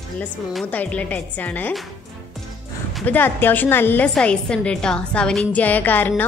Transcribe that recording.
നല്ല സ്മൂത്ത് ആയിട്ടുള്ള ടച്ചാണ്. അപ്പോൾ ഇത് അത്യാവശ്യം നല്ല സൈസ് ഉണ്ട് കേട്ടോ. 7 ഇഞ്ച് ആയ കാരണം.